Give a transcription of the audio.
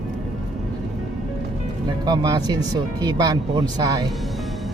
แล้วก็มาสิ้นสุดที่บ้านโพนทราย